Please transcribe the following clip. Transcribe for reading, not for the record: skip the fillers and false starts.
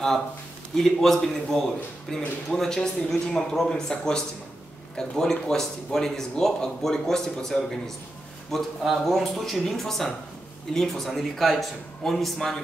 Ili ozbiljni bolovi. Primjer, puno često ljudi imam problem sa kostima. Kad boli kosti, boli ne zglob, a boli kosti po ceo organizmu. Вот в ovom slučaju limfosan ili kalcijum, on mi smanjuje.